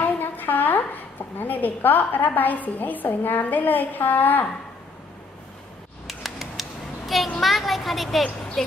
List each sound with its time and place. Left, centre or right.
0.0 s a woman's voice: left
6.0 s a sound: centre
7.4 s a woman's voice: centre